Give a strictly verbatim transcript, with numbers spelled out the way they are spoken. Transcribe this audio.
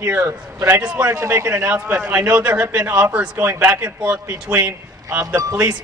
Here, but I just wanted to make an announcement. I know there have been offers going back and forth between um, the police.